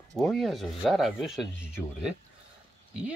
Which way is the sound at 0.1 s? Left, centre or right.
Centre.